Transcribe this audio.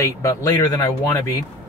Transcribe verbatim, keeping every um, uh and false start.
Late, but later than I want to be.